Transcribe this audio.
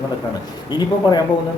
നടക്കുകയാണ്. ഇനിയിപ്പോൾ പറയാൻ പോകുന്നത്.